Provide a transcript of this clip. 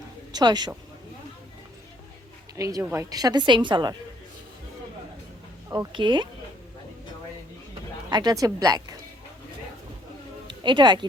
600। এই যে হোয়াইট, সাথে সেম সালোয়ার। ওকে, একটা আছে ব্ল্যাক, এটাও একই।